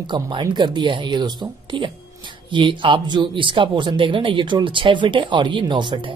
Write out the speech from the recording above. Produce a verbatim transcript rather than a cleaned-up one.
Combined कर दिया है ये दोस्तों, ठीक है। ये आप जो इसका पोर्शन देख रहे हैं ना, ये टोटल छह फीट है और ये नौ फीट है।